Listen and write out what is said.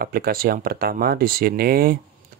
Aplikasi yang pertama di sini.